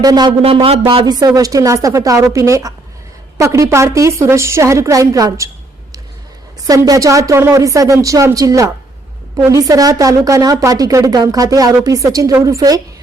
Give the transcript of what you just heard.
મર્ડરના ગુનામાં 22 વર્ષથી નાસતા ફરતા આરોપીને પકડી પાડતી સુરત શહેર ક્રાઇમ બ્રાન્ચ. સન 2003માં ઓરિસ્સા ગંજામ જિલ્લા પોલીસરા તાલુકાના પાટીગઢ ગામ ખાતે આરોપી સચિન્દ્ર ઉર્ફે.